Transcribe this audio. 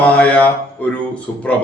ഒരു സുപ്രഭാതം.